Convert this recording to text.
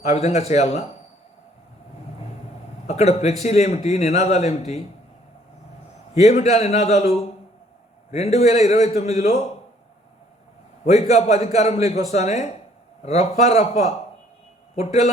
ఆ విధంగా చేయాలనా? అక్కడ ఫ్లెక్సీలు ఏమిటి, నినాదాలు ఏమిటి? ఏమిటా నినాదాలు? 2029లో వైకాపా అధికారంలోకి వస్తానే రఫా రఫా పొట్టేళ్ళ.